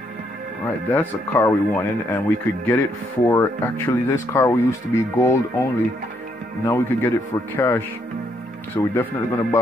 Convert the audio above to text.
All right, that's a car we wanted, and we could get it for, actually, this car we used to be gold only. Now we could get it for cash. So we're definitely going to buy.